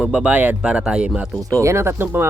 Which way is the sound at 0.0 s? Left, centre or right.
Centre.